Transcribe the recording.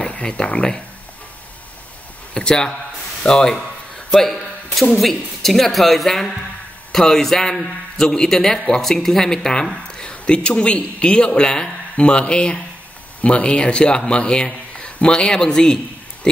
28 đây. Được chưa? Rồi, vậy trung vị chính là thời gian dùng internet của học sinh thứ 28. Thì trung vị ký hiệu là ME, ME được chưa? ME. ME bằng gì? Thì